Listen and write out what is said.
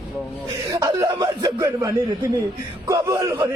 আল্লাহ, আমার চউখর পানিরে তুমি কবুল করি।